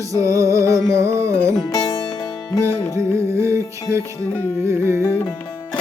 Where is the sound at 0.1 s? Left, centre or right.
Right.